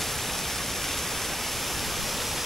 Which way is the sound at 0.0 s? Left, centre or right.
Centre.